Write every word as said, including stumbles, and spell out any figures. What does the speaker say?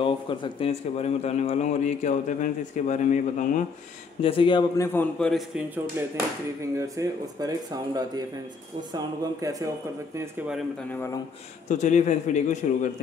Of कर सकते हैं, इसके बारे में बताने वाला हूँ। और ये क्या होता है फ्रेंड्स, इसके बारे में बताऊँगा। जैसे कि आप अपने फ़ोन पर स्क्रीनशॉट लेते हैं थ्री फिंगर से, उस पर एक साउंड आती है फ्रेंड्स, उस साउंड को हम कैसे ऑफ कर सकते हैं इसके बारे में बताने वाला हूँ। तो चलिए फ्रेंड्स वीडियो को शुरू करते हैं।